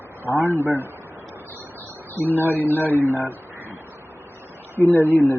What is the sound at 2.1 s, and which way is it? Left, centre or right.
Speech, left.